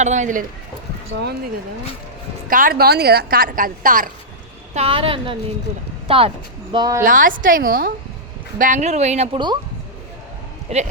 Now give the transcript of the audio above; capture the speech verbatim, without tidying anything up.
అర్థమైతే లేదు. బాగుంది కదా? కార్ బాగుంది కదా? కార్ కాదు, తార్. తార అన్నాను నేను కూడా. తార్. బా లాస్ట్ టైం బెంగళూరు పోయినప్పుడు.